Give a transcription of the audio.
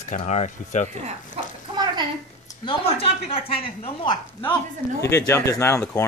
It's kind of hard. He felt it. Yeah. Come on, Artanian. No more jumping, Artanian. No more. No. He did jump, just not on the corner.